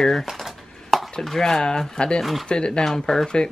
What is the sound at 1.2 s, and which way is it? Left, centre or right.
Speech, centre.